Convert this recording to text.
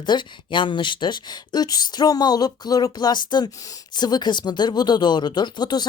Yanlıştır. 3. Stroma olup kloroplastın sıvı kısmıdır. Bu da doğrudur.